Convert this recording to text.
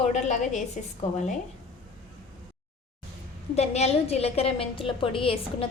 Powder లాగా చేసేసుకోవాలి. ధనియాలు, జీలకర్ర, మెంతుల పొడి వేసుకున్న.